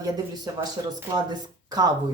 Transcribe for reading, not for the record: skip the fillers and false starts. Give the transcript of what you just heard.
Я дивлюся ваші розклади з кавою.